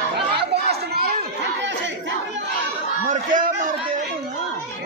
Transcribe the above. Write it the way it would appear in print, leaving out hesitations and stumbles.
मर गया, मर गया।